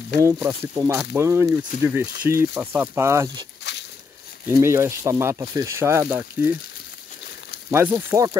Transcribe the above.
Bom para se tomar banho, se divertir, passar a tarde em meio a esta mata fechada aqui. Mas o foco